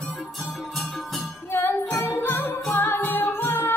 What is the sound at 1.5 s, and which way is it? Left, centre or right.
Music, left.